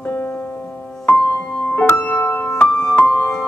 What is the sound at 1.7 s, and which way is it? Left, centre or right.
Music, left.